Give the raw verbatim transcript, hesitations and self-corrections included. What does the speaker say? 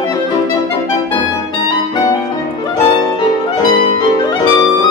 (no speech)